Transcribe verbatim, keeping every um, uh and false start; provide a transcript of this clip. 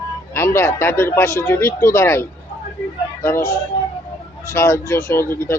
আমরা তাদের পাশে যদি একটু দাঁড়াই, তারা সাহায্য সহযোগিতা।